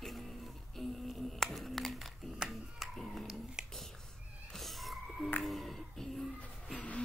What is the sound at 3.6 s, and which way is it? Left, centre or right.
Whispering, centre.